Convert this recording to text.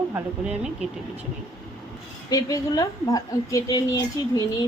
ভালো করে আমি কেটে বেছে নিই। পেঁপেগুলো কেটে নিয়েছি, ধুয়ে নিয়ে।